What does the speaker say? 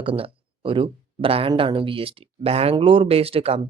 ഒരു ബ്രാൻഡാണ് VST. Bangalore based.